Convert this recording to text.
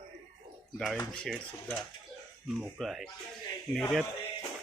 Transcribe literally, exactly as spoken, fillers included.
डाळिंब शेडसुद्धा मोकळं आहे. निर्यात.